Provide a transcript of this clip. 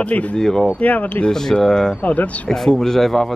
Voor de dieren op. Ja, wat lief dus, van u. Oh, dat is fijn. Ik voel me dus even af.